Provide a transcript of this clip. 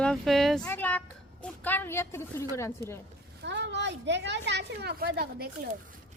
হাফেজ। 1 লাখ কার ইয়ার থেকে চুরি করে আনছি রে? তারা লয় দেখা হয়তো আছে মা, কই দেখো দেখলো।